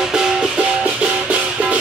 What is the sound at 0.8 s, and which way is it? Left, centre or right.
Music, right.